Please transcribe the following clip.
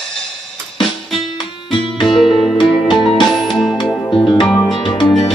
(no speech)